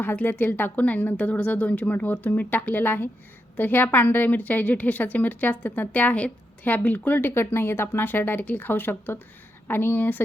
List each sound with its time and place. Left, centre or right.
0.0 s a woman's voice: left